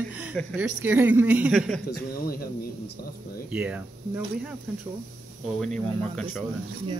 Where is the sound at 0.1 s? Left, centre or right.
Centre.